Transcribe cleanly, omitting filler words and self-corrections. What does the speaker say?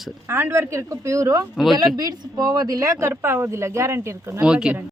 Hand work இருக்கு, pure. இதெல்லாம் beads போவதில்லை, கருப்பு ஆவதில்லை, கேரண்டி இருக்கு, நல்ல.